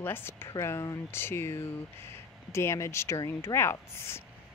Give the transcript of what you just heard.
Less prone to damage during droughts.